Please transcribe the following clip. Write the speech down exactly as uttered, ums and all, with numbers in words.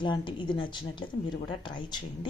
ఇలాంటి ఇది నచ్చినట్లయితే మీరు కూడా ట్రై చేయండి.